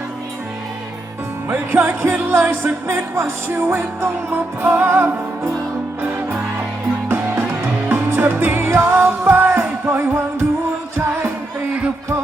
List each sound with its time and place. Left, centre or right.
1.5 s music: right
6.0 s music: right
7.1 s music: right
8.9 s music: right